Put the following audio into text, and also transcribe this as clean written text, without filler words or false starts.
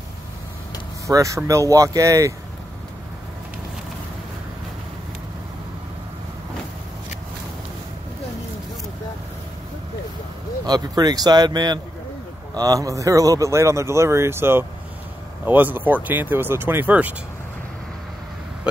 Fresh from Milwaukee. I hope you're pretty excited, man. They were a little bit late on their delivery, so it wasn't the 14th, it was the 21st.